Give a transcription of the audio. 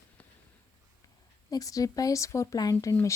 Next, repairs for plant and.